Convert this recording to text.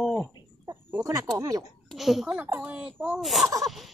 Khawb nas kos yom.